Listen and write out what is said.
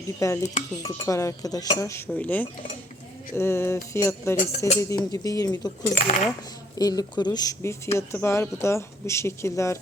Biberlik tuzluk var arkadaşlar. Şöyle. Fiyatları ise dediğim gibi 29 lira 50 kuruş bir fiyatı var. Bu da bu şekilde.